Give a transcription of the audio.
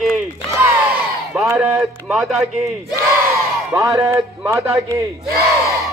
Bharat Mata Ki, Bharat Mata Ki.